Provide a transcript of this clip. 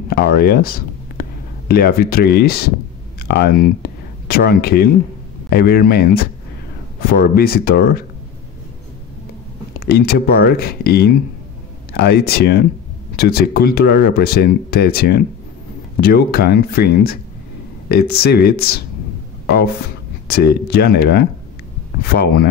Areas, leafy trees, and tranquil environment for visitors. In the park, in addition to the cultural representation, you can find exhibits of the llanera fauna.